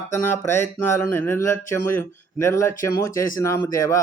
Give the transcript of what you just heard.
ప్రార్థనా ప్రయత్నాలను నిర్లక్ష్యము చేసినాము దేవా.